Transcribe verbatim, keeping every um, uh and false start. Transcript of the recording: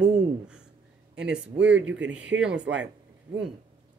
Move. And it's weird, you can hear them. It's like, boom.